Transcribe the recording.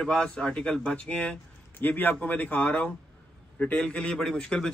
पास article बच गए हैं, ये भी आपको मैं दिखा रहा हूँ। रिटेल के लिए बड़ी मुश्किल।